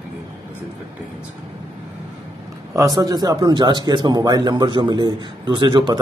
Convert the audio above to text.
हासिल करते हैं इसको। सर, जैसे आप लोगों ने जांच किया, इसमें मोबाइल नंबर जो मिले, दूसरे जो पता।